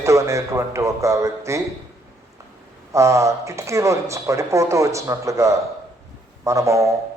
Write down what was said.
అనేటువంటి ఒక వ్యక్తి ఆ కిటికీలో నుంచి పడిపోతూ వచ్చినట్లుగా మనము.